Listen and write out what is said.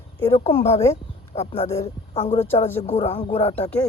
এরকমভাবে আপনাদের আঙ্গুরের চারা যে গোড়াটাকে।